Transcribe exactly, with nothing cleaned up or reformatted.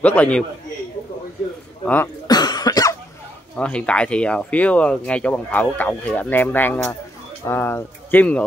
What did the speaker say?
Rất là nhiều. Đó. Đó, hiện tại thì phía ngay chỗ bàn thờ của cậu thì anh em đang uh, chiêm ngưỡng.